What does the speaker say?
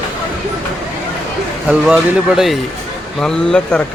അൽവാദിൽ ഇവിടെ നല്ല തിരക്ക്.